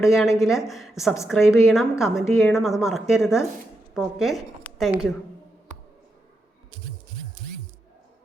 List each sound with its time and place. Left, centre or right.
0.0 s a woman's voice: centre